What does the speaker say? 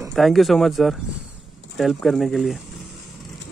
Thank you so much sir, help करने के लिए।